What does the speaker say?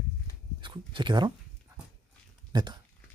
¿Se quedaron? ¿Neta?